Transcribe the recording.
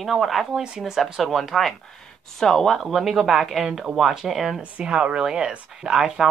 You know what? I've only seen this episode one time. So let me go back and watch it and see how it really is. I found